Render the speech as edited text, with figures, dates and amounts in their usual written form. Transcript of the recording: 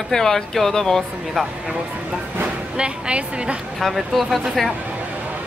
맛있게 얻어 먹었습니다. 잘 먹었습니다. 네, 알겠습니다. 다음에 또 사주세요.